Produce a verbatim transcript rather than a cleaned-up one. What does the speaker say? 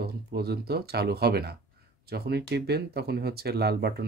পর্যন্ত চালু হবে না। যখনই টিপবেন তখনই হচ্ছে লাল বাটন।